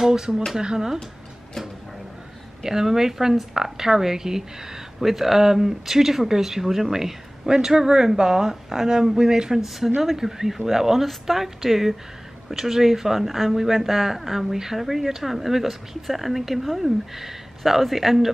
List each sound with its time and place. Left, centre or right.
0.1 s a woman's voice: right
2.6 s speech: centre
7.4 s a woman's voice: right; by 18.3 s centre